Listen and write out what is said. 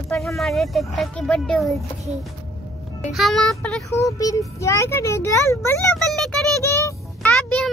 पर हमारे चाचा की बर्थडे हुई थी। हम वहाँ पर खूब इंजॉय करेंगे और बल्ले बल्ले करेंगे। आप भी।